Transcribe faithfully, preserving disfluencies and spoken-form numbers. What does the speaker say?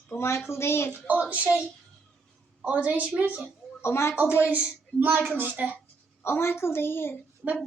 Bu Michael değil. O şey. Orada içmiyor ki. O Michael O polis. Michael işte. O Michael değil. Bak.